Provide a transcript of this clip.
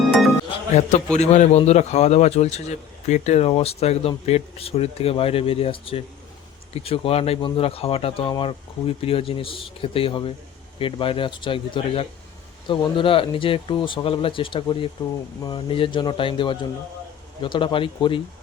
এত পরিমাণে বন্ধুরা খাওয়া দাওয়া চলছে যে পেটের অবস্থা একদম, পেট শরীর থেকে বাইরে বেরিয়ে আসছে। কিছু করার নাই বন্ধুরা, খাওয়াটা তো আমার খুবই প্রিয় জিনিস, খেতেই হবে। পেট বাইরে আসছে যাক ভিতরে যাক। তো বন্ধুরা নিজে একটু সকালবেলা চেষ্টা করি একটু নিজের জন্য টাইম দেওয়ার জন্য, যতটা পারি করি।